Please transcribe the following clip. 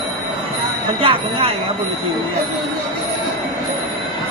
มันยากมันง่ายครับบนเวทีนี้